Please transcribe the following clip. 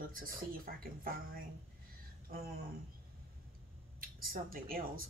Look to see if I can find something else.